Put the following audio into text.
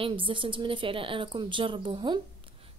بزاف، نتمنى فعلا انكم تجربوهم.